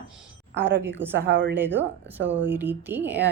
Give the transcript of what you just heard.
ಆರೋಗ್ಯಕ್ಕೂ ಸಹ ಒಳ್ಳೆಯದು. ಸೊ ಈ ರೀತಿ.